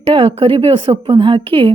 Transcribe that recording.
ಕರಿಬೇವು ಸೊಪ್ಪನ್ನು ಹಾಕಿ.